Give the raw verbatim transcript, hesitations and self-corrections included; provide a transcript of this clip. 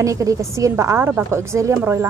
Ani kadi kasien ba ar ba ko Auxilium Royal.